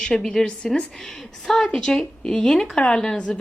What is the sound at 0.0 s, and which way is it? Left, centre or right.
Speech, centre.